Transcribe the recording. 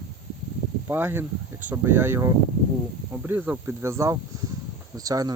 Пагін, якщо би я його був обрізав, підв'язав, звичайно.